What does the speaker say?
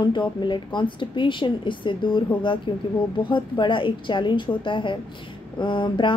Top millet constipation इससे दूर होगा, क्योंकि वो बहुत बड़ा एक चैलेंज होता है।